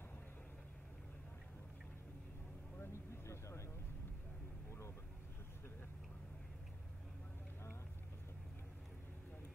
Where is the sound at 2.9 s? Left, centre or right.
Left.